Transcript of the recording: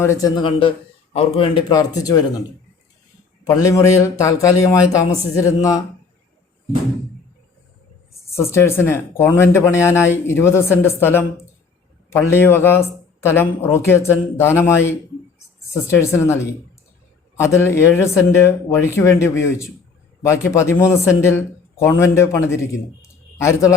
അവരെ ചെന്ന് കണ്ട് അവർക്ക് വേണ്ടി പ്രാർത്ഥിച്ചു വരുന്നുണ്ട്. പള്ളിമുറിയിൽ താൽക്കാലികമായി താമസിച്ചിരുന്ന സിസ്റ്റേഴ്സിന് കോൺവെൻറ്റ് പണിയാനായി 20 സെൻറ്റ് സ്ഥലം പള്ളി വക സ്ഥലം റോക്കി അച്ഛൻ ദാനമായി സിസ്റ്റേഴ്സിന് നൽകി. അതിൽ 7 സെൻറ്റ് വഴിക്ക് വേണ്ടി ഉപയോഗിച്ചു. ബാക്കി 13 സെൻറ്റിൽ കോൺവെൻറ്റ് പണിതിരിക്കുന്നു.